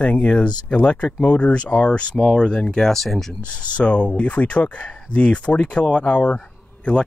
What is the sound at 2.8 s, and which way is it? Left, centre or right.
Speech, centre.